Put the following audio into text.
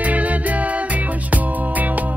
Dead for sure.